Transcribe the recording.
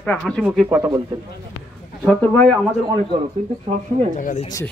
একটা হাসি মুখে কথা বলতেন। সত্তর ভাই আমাদের অনেক বড়, কিন্তু সবসময়।